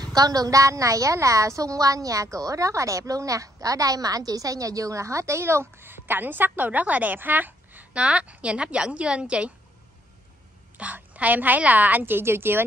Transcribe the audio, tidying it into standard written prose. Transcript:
Con đường đan này á, là xung quanh nhà cửa rất là đẹp luôn nè. Ở đây mà anh chị xây nhà vườn là hết ý luôn. Cảnh sắc đồ rất là đẹp ha. Nó nhìn hấp dẫn chưa anh chị? Trời, em thấy là anh chị chiều chiều anh.